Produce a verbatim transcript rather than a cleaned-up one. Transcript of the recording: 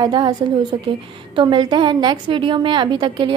फ़ायदा हासिल हो सके। तो मिलते हैं नेक्स्ट वीडियो में, अभी तक के लिए।